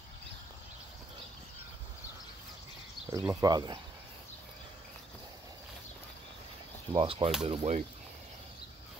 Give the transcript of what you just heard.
There's my father. Lost quite a bit of weight.